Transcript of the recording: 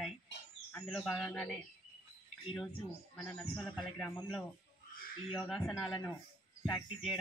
అందులో భాగంగానే ఈరోజు మన నర్సోలపల్లి గ్రామంలో ఈ యోగాసనాలను ప్రాక్టీస్ చేయడం.